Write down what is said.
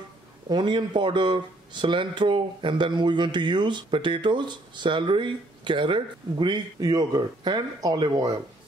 onion powder, cilantro, and then we're going to use potatoes, celery, carrot, Greek yogurt, and olive oil.